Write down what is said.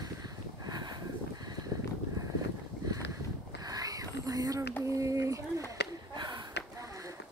Ya Allah ya Rabbi.